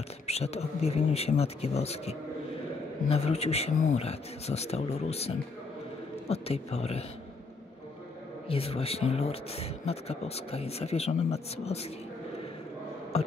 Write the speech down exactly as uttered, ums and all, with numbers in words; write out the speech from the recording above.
Przed objawieniem się Matki Boskiej nawrócił się Murat, został Lurusem. Od tej pory jest właśnie Lourdes. Matka Boska jest zawierzona Matce Boskiej.